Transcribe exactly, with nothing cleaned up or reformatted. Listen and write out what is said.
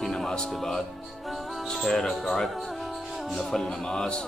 की नमाज के बाद छः रकात नफल नमाज।